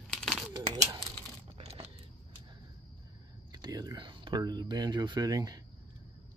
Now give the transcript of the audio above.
Get the other part of the banjo fitting.